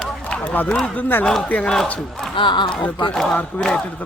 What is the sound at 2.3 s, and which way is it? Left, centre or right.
Speech, left.